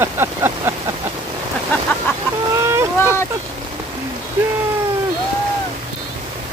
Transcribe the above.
What? Yeah.